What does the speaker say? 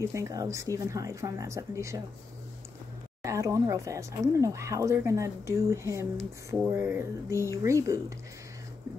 You think of Steven Hyde from That 70s Show? Add on real fast. I want to know how they're gonna do him for the reboot.